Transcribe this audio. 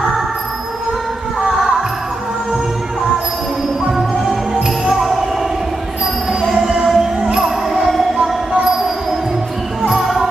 รักจากใจ คนนี้ เล่นกับต้น แก้ว